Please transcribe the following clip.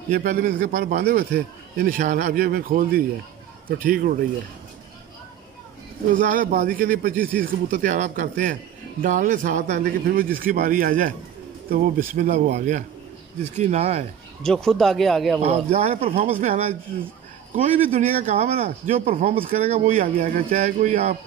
ये पहले मैं इसके पर बांधे हुए थे, ये निशान है, अब ये मैं खोल दी है तो ठीक उड़ रही है। तो ज़ाहिर है बाजी के लिए 25-30 कबूतर तैयार आप करते हैं, डालने साथ हैं, लेकिन फिर वो जिसकी बारी आ जाए तो वो बिस्मिल्लाह वो आ गया, जिसकी ना आए जो खुद आगे आ गया वो। ज़ाहिर परफॉर्मेंस में आना, कोई भी दुनिया का काम है ना, जो परफॉर्मेंस करेगा वही आगे आएगा, चाहे कोई आप।